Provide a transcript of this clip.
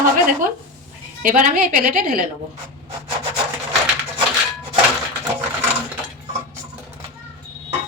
হবে দেখুন। এবার আমি এই প্লেটে ঢেলে নেবো।